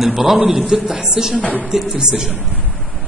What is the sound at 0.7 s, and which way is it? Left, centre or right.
Speech, centre.